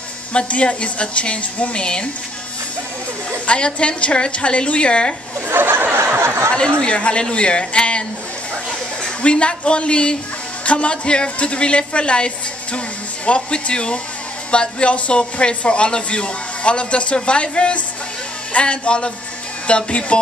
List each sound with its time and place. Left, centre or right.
0.3 s a man's voice: left
3.3 s a man's voice: left
5.5 s snicker: right
6.1 s a sound: right
6.8 s a man's voice: left
9.2 s a man's voice: left